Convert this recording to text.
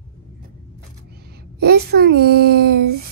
This one is.